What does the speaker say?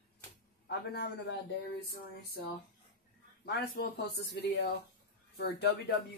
I've been having a bad day recently, so might as well post this video for